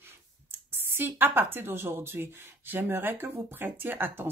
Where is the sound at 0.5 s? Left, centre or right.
Right.